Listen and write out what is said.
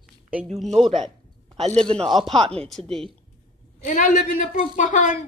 And you know that. I live in an apartment today. And I live in the broke behind.